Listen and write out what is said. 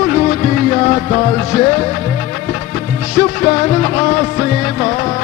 مولودية d'Alger شبان العاصمة.